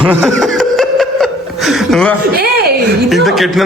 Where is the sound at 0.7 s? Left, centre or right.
Centre.